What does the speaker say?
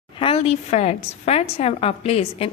Healthy fats. Fats have a place in